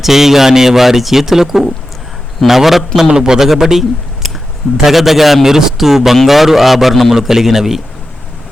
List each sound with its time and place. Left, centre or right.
0.0 s speech: centre
3.1 s a man's voice: right
3.3 s a man's voice: centre